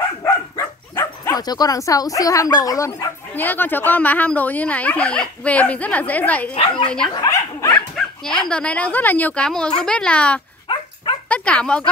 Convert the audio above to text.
Con chó con đằng sau cũng siêu ham đồ luôn. Những cái con chó con mà ham đồ như này thì về mình rất là dễ dạy mọi người nhá. Nhà em đợt này đang rất là nhiều cá, mọi người có biết là tất cả mọi con.